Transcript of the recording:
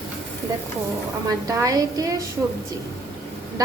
দেখো আমার ডায়েটের সবজি।